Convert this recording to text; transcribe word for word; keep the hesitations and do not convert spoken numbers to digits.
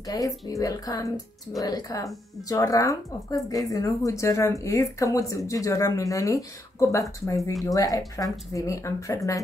Guys, we welcomed to welcome Joram. Of course, guys, you know who Joram is. Kama hujui Joram ni nani, go back to my video where I pranked Vinny. I'm pregnant.